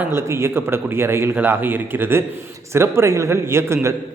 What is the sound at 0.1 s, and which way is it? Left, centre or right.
A man's voice, right.